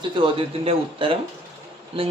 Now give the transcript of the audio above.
ചോദ്യത്തിന്റെ ഉത്തരം.